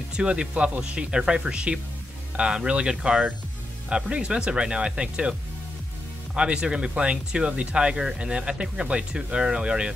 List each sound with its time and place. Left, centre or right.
0.1 s speech: centre
6.3 s speech: centre